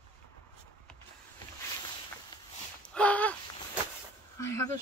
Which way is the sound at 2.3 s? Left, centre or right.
Centre.